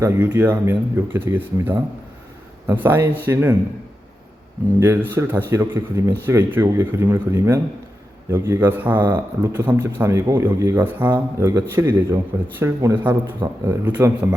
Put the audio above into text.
유리하면 이렇게 되겠습니다. 다음 사인 C는 얘를 C를 다시 이렇게 그리면 C가 이쪽에 오게 그림을 그리면 여기가 4 루트 33이고 여기가 4, 여기가 7이 되죠. 그래서 7분의 4 루트 4, 루트 33.